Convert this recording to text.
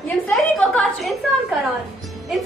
یِم سٲری اوقات چھُ اِنسان کران۔